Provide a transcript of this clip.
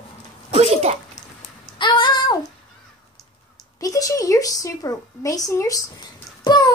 Look at that. Ow, ow, ow. Pikachu, you're super. Mason, you're... Boom!